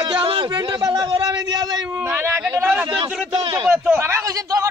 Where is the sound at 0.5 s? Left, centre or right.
Right.